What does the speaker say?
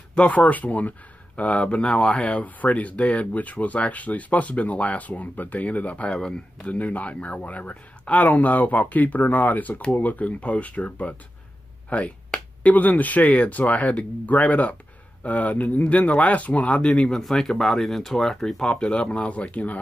The first one. But now I have Freddy's Dead, which was actually supposed to have been the last one, but they ended up having the New Nightmare or whatever. I don't know if I'll keep it or not. It's a cool looking poster, but hey, it was in the shed, so I had to grab it up. And then the last one, I didn't even think about it until after he popped it up, and I was like, you know,